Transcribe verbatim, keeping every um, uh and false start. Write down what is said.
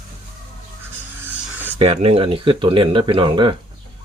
แปดหนึ่งอันนี้คือตัวเน้นเด้อพี่น้องเด้อ